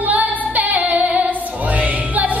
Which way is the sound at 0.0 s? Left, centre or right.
Right.